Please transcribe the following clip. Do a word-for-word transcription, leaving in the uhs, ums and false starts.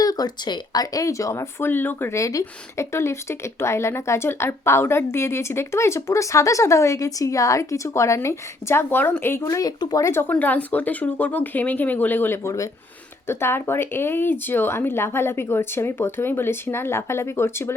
করছে। আর এই যে আমার ফুল লুক রেডি, একটু লিপস্টিক, একটু আইলাইনার, কাজল আর পাউডার দিয়ে দিয়েছি, দেখতে পাইছো পুরো সাদা সাদা হয়ে গেছি। আর কিছু করার নেই, যা গরম, এইগুলোই একটু পরে যখন ডান্স করতে শুরু করবো ঘেমে ঘেমে গলে গলে পড়বে। তো তারপরে এই যে আমি লাফালাফি করছি, আমি প্রথমেই বলেছি না লাফালাফি করছি বলে।